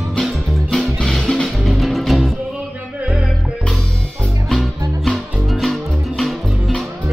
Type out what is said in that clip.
Yo no me amé.